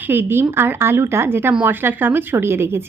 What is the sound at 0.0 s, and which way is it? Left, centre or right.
A woman's voice, right.